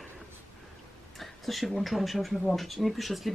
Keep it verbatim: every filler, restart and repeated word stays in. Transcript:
Coś się włączyło, musiałyśmy wyłączyć. Nie piszę sleep.